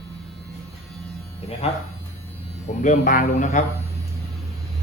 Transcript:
เห็นไหมครับ ผมเริ่มบางลงนะครับ